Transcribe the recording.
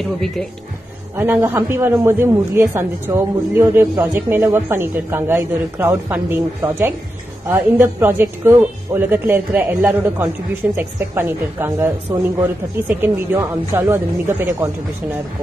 It would be great. நாங்க ஹம்பி வரும்போது முரளியை சந்திச்சோம். முரளி ஒரு ப்ராஜெக்ட் மேல ஒர்க் பண்ணிட்டு இருக்காங்க. இது ஒரு crowd funding project. இந்த ப்ராஜெக்ட்க்கு உலகத்துல இருக்கிற எல்லாரோட கான்ட்ரிபியூஷன்ஸ் எக்ஸ்பெக்ட் பண்ணிட்டு இருக்காங்க. ஸோ நீங்க ஒரு 30 செகண்ட் வீடியோ அமிச்சாலும் அது மிகப்பெரிய கான்ட்ரிபியூஷனா இருக்கும்.